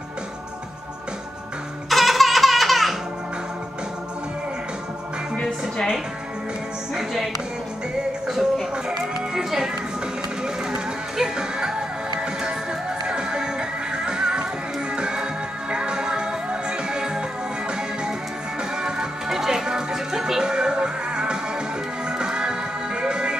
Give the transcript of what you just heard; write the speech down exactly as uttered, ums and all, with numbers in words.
You give this to Jake. Here, Jake. It's okay. Here, Jake. Here. Here, Jake. Here's a cookie.